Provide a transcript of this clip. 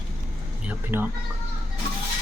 นี่ครับพี่น้อง